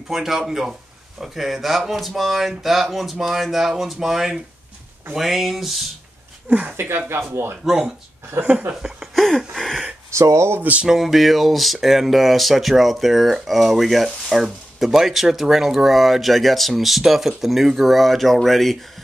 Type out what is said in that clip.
Point out and go, okay, that one's mine, that one's mine, that one's mine, Wayne's. I think I've got one. Roman's. So all of the snowmobiles and such are out there. We got the bikes are at the rental garage. I got some stuff at the new garage already.